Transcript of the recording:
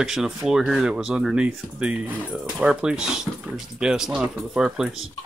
Section of floor here that was underneath the fireplace. There's the gas line for the fireplace.